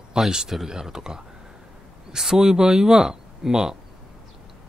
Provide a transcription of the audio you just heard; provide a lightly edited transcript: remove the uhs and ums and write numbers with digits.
愛してるであるとか、そういう場合は、まあ、